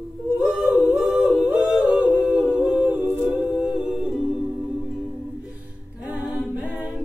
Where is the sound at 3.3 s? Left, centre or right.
Centre.